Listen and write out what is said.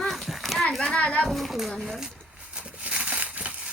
Yani ben hala bunu kullanıyorum.